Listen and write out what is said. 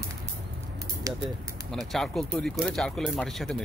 যাতে মানে চারকোল তৈরি করে চারকোলের মাটির সাথে।